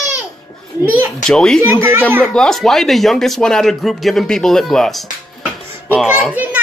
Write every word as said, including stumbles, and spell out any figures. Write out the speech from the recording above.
Me, Joey, you gave them lip gloss? Why the youngest one out of the group giving people lip gloss? Because